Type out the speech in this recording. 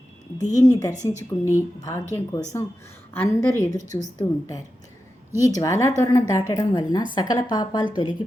దీన్ని దర్శించుకునే భాగ్యం కోసం అందరూ ఎదురు చూస్తూ ఉంటారు. ఈ జ్వాలాతోరణం దాటడం వలన సకల పాపాలు తొలగి.